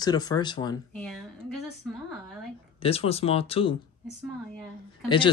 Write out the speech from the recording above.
To the first one. Yeah, because it's small. I like this one's small too. It's small, yeah. It's just.